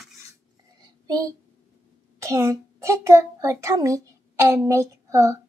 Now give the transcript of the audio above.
We can tickle her tummy and make her